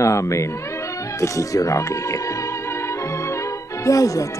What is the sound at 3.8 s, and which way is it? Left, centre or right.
Speech, left.